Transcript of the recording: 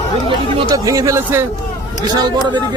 Barricade ইতিমধ্যে ভেঙে ফেলেছে, বিশাল বড় ব্যারিকেড।